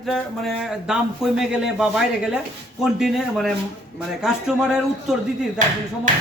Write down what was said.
মানে দাম কমে গেলে বা বাইরে গেলে কন্টিনিউ মানে মানে কাস্টমারের উত্তর দিতে দিতে আসলে সময়।